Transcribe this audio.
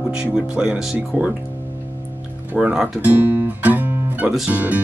Which you would play in a C chord or an octave. Well, this is a